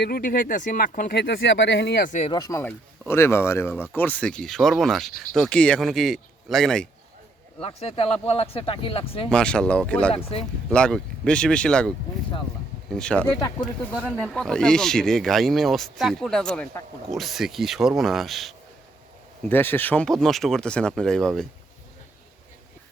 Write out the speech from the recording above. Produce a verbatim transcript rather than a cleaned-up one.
রুটি খাইতাছি, মাখন খাইতাছি, আবার এখানেই আছে রসমালাই। ওরে বাবা রে বাবা, করছে কি সর্বনাশ। তো কি এখন কি লাগে নাই? লাগছে, তেলাপোয়া লাগছে, টাকি লাগছে। মাশাল্লাহ, ওকে লাগুক লাগুক, বেশি বেশি লাগুক ইনশাআল্লাহ। ইনশাআল্লাহ। এই টাকুর একটু ধরেন, দেন কত ইসি রে গাইমে অস্থির। টাকুটা ধরেন, টাকুটা। করছে কি সর্বনাশ, দেশের সম্পদ নষ্ট করতেছেন আপনারা এইভাবে।